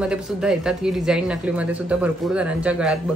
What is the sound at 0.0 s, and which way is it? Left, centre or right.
A woman's voice, centre.